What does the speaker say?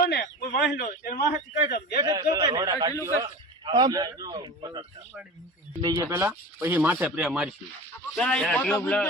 ને કોઈ વાહી લો, એને વાહેથી કાઢ આમ, હેઠે જ કરતા નહીં. ઢીલું કર. દઈએ પેલા, પછી માથે પ્રે મારશું. પેલા ઈ ટ્યુબ.